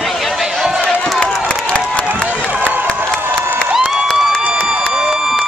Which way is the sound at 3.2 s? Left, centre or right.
Right.